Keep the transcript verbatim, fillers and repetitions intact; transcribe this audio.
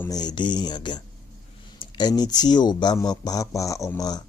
Ọmọ ẹ̀dẹ́ èèyàn gan. Ẹni tí ò bá mọ pàápàá ọmọ.